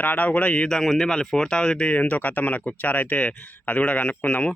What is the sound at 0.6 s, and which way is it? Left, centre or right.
Speech, centre.